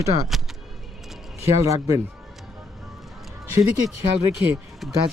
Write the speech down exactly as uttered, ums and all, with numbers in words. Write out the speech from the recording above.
সেটা খেয়াল রাখবেন। সেদিকে খেয়াল রেখে গাছ।